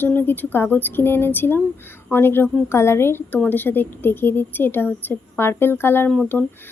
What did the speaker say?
জন্য কিছু কাগজ কিনে এনেছিলাম অনেক রকম কালারের, তোমাদের সাথে একটু দেখিয়ে দিচ্ছি। এটা হচ্ছে পার্পেল কালার মতন।